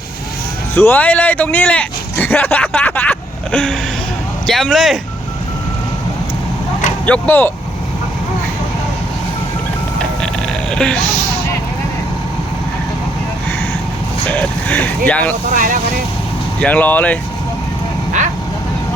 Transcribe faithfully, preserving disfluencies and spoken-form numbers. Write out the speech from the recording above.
สวยเลยตรงนี้แหละ แจมเลย ยกโป้ ยัง เท่าไหร่แล้วคันนี้ ยังรอเลย ฮะ